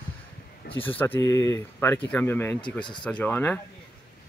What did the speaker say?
Ci sono stati parecchi cambiamenti questa stagione.